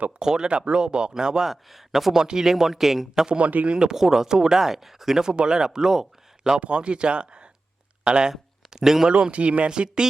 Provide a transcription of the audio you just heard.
โค้ชระดับโลกบอกนะว่านักฟุตบอลที่เลี้ยงบอลเก่ง นักฟุตบอลที่เลี้ยงแบบคู่ต่อสู้ได้ คือนักฟุตบอลระดับโลก เราพร้อมที่จะ อะไร ดึงมาร่วมทีมแมนซิตี้